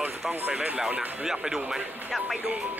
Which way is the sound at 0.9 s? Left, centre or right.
Centre.